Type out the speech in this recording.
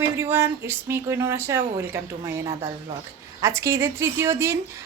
Everyone, it's me Kohinoor Asha, welcome to my another vlog. আজকে ঈদের তৃতীয় দিন।